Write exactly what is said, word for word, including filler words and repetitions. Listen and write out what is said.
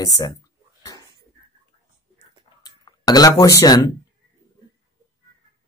अगला क्वेश्चन।